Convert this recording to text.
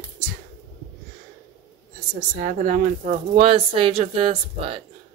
That's so sad that I'm at the was stage of this, but.